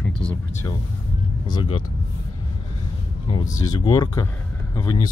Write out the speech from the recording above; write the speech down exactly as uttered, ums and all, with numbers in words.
Почему-то запотел загад. Ну вот здесь горка. Вниз.